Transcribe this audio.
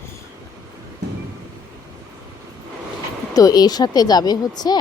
তো এর সাথে যাবে হচ্ছে।